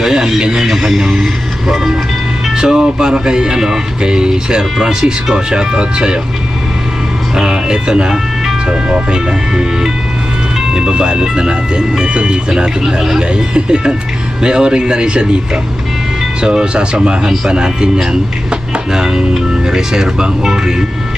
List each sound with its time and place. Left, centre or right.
0.0 s radio: centre
0.7 s vehicle: centre
2.5 s speech: centre
7.3 s ice cream truck: centre
8.9 s speech: right
12.8 s speech: centre
13.3 s speech: right
16.4 s speech: right